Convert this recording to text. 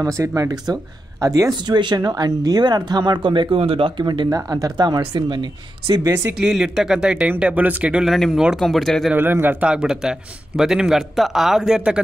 ನಮ್ಮ seat matrix. ಅದೇನು situation and ನೀವೇನು ಅರ್ಥ ಮಾಡ್ಕೊಬೇಕು ಒಂದು ಡಾಕ್ಯುಮೆಂಟಿಂದ ಅಂತ ಅರ್ಥ ಮಾಡಿಸ್ತೀನಿ ಬನ್ನಿ. ಸಿ, ಬೇಸಿಕ್ಲಿ ಇಲ್ಲಿರ್ತಕ್ಕಂಥ ಈ ಟೈಮ್ ಟೇಬಲು, ಸ್ಕೆಡ್ಯೂಲನ್ನ ನಿಮ್ಗೆ ನೋಡ್ಕೊಂಡ್ಬಿಡ್ತಾರೆ, ನಾವೆಲ್ಲ ನಿಮ್ಗೆ ಅರ್ಥ ಆಗ್ಬಿಡುತ್ತೆ. ಬಟ್ ನಿಮ್ಗೆ ಅರ್ಥ ಆಗದೆ ಇರ್ತಕ್ಕಂಥ.